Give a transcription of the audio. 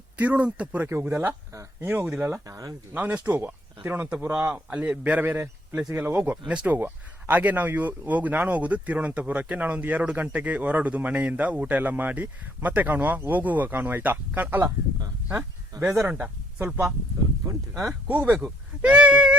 ತಿರುವನಂತಪುರಕ್ಕೆ ಹೋಗುದಲ್ಲ? ನೀನು ಹೋಗುದಿಲ್ಲಲ್ಲ? ನಾವು ನೆಕ್ಸ್ಟ್ ಹೋಗುವ ತಿರುವನಂತಪುರ, ಅಲ್ಲಿ ಬೇರೆ ಬೇರೆ ಪ್ಲೇಸಿಗೆಲ್ಲ ಹೋಗುವ, ನೆಕ್ಸ್ಟ್ ಹೋಗುವ. ಹಾಗೆ ನಾವು ನಾನು ಹೋಗುದು ತಿರುವನಂತಪುರಕ್ಕೆ. ನಾನೊಂದು 2 ಗಂಟೆಗೆ ಹೊರಡುದು ಮನೆಯಿಂದ, ಊಟ ಎಲ್ಲ ಮಾಡಿ ಮತ್ತೆ ಕಾಣುವ, ಹೋಗುವ ಕಾಣುವ, ಆಯ್ತಾ? ಅಲ್ಲ, ಬೇಜಾರುಂಟಾ ಸ್ವಲ್ಪ? ಸ್ವಲ್ಪ ಉಂಟು. ಕೂಗ್ಬೇಕು.